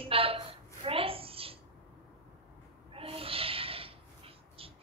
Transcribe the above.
About press. Right.